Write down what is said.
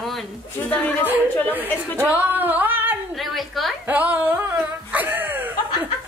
Yo también escucho. ¿Revuelcón?